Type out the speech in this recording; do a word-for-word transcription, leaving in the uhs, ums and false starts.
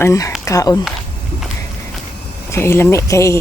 An kaon. Kay lami kay.